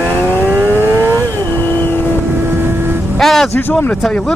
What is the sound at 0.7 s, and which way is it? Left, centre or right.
Vehicle, right.